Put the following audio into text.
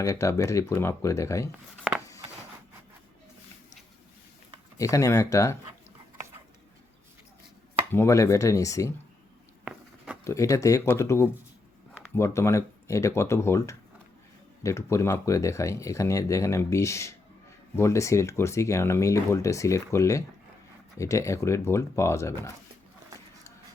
একটা ব্যাটারি পরিমাপ করে দেখাই। এখানে আমি একটা মোবাইলের ব্যাটারি নিয়েছি। তো এটাতে কতটুকু বর্তমানে এটা কত ভোল্ট এটা একটু পরিমাপ করে দেখাই। এখানে যেখানে আমি 20 ভোল্টে সিলেক্ট করছি, কেননা মিলি ভোল্টে সিলেক্ট করলে এটা অ্যাকুরেট ভোল্ট পাওয়া যাবে না।